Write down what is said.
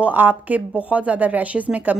आपके बहुत ज़्यादा रैशेज़ में कमी।